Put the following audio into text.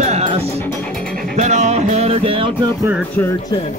Then I'll head her down to Burnt Church and